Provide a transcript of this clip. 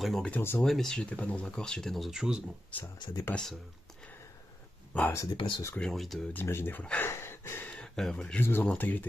M'embêter en disant ouais, mais si j'étais pas dans un corps, si j'étais dans autre chose, bon, ça dépasse ce que j'ai envie d'imaginer, voilà. Voilà, juste besoin d'intégrité.